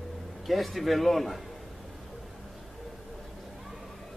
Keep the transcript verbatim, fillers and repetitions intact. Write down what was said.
Και στη βελόνα.